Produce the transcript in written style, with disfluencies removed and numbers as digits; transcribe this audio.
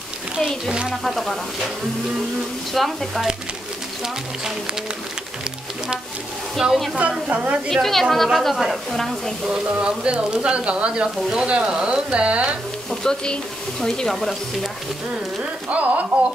해리 중에 하나 가져가라. 주황 색깔. 주황 색깔이고. 자, 이 중에서 나 오줌 싸는 강아지랑 이 중에서 하나 가져가라. 노란색. 나 아무데나 오줌 싸는 강아지랑 동정자랑 안 하는데. 어쩌지? 저희 집에 와버렸어요. 응.